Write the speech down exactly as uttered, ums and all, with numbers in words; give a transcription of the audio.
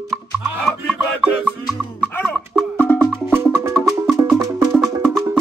Happy birthday to you. Arọ.